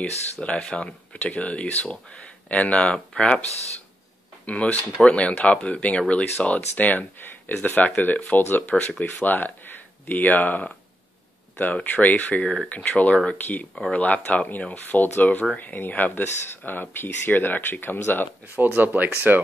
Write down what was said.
Use that I found particularly useful. And perhaps most importantly, on top of it being a really solid stand, is the fact that it folds up perfectly flat. The tray for your controller or key or laptop, you know, folds over, and you have this piece here that actually comes up. It folds up like so.